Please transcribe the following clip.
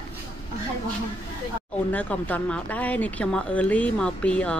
Owner ក៏មិនទាន់មកដែរនេះខ្ញុំមក early មកពី។